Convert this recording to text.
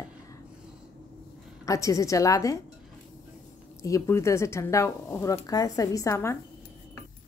अच्छे से चला दें। ये पूरी तरह से ठंडा हो रखा है सभी सामान।